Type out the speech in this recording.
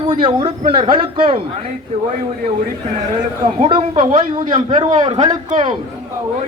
ஓய்வூதிய உறுப்பினர்களுக்கும், அனைத்து ஓய்வூதிய உறுப்பினர்களுக்கும், குடும்ப ஓய்வூதியம் பெறுவோர்களுக்கும்.